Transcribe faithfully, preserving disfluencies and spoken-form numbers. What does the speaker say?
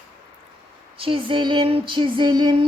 Çizelim, çizelim.